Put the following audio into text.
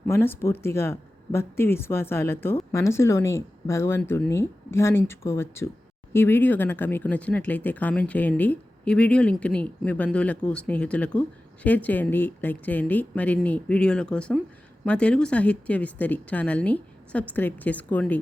మనస్ఫూర్తిగా భక్తి విశ్వాసాలతో మనసులోనే భగవంతుణ్ణి ధ్యానించుకోవచ్చు. ఈ వీడియో గనక మీకు నచ్చినట్లయితే కామెంట్ చేయండి. ఈ వీడియో లింక్ని మీ బంధువులకు, స్నేహితులకు షేర్ చేయండి, లైక్ చేయండి. మరిన్ని వీడియోల కోసం మా తెలుగు సాహిత్య విస్తరి ఛానల్ని సబ్స్క్రైబ్ చేసుకోండి.